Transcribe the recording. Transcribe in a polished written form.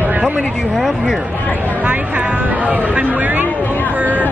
How many do you have here? I'm wearing over